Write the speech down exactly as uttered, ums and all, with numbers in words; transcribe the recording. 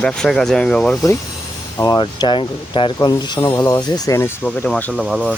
ব্যবসার কাজে আমি ব্যবহার করি। আমার টায়ার টায়ার কন্ডিশনও ভালো আছে, চেন স্প্রকেটও মাশাআল্লাহ ভালো আছে।